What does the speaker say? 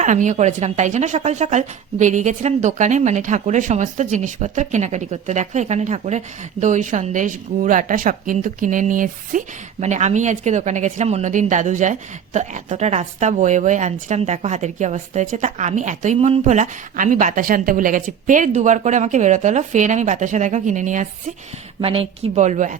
আমিও করেছিলাম, তাই জন্য সকাল সকাল বেরিয়ে গেছিলাম দোকানে, মানে ঠাকুরের সমস্ত জিনিসপত্র কেনাকাটি করতে। দেখো এখানে ঠাকুরের দই, সন্দেশ, গুড়, আটা সব কিন্তু কিনে নিয়ে এসেছি। মানে আমি আজকে দোকানে গেছিলাম, অন্যদিন দাদু যায়, তো এতটা রাস্তা বয়ে বয়ে আনছিলাম। দেখো হাতের কি অবস্থা হয়েছে। তা আমি এতই মন ভোলা, আমি বাতাসা আনতে ভুলে গেছি। ফের দুবার করে আমাকে বেরোতে হলো, ফের আমি বাতাসা দেখো কিনে নিয়ে আসছি। মানে কি বলবো,